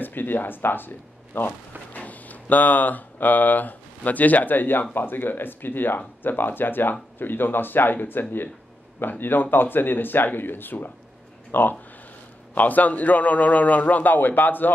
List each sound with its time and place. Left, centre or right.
0.0 s speech: left
2.0 s speech: left